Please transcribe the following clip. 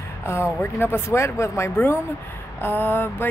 Working up a sweat with my broom. But